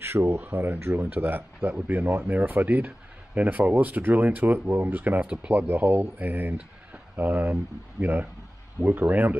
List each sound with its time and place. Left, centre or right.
0.0 s speech: right
0.4 s speech: right
5.2 s speech: centre
5.5 s speech: right